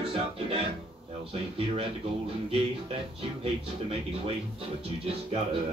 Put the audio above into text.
Yourself to death. Tell St. Peter at the Golden Gate that you hates to make him wait, but you just gotta.